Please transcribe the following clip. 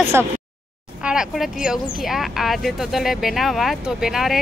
ᱟᱲᱟᱜ ᱠᱚᱞᱮ ᱛᱤᱭᱳᱜ ᱟᱹᱜᱩ ᱠᱮᱜᱼᱟ ᱟᱨ ᱱᱤᱛᱚᱜ ᱫᱚᱞᱮ ᱵᱮᱱᱟᱣᱟ᱾ ᱛᱚ ᱵᱮᱱᱟᱣ ᱨᱮ।